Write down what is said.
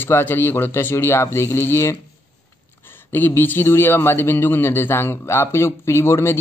इसके बाद चलिए गुणोत्तर श्रेणी आप देख लीजिए। देखिए बीच की दूरी एवं मध्य बिंदु के निर्देशांक आपके जो प्री बोर्ड में।